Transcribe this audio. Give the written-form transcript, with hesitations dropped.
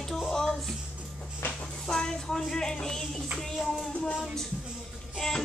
Total of 583 home runs and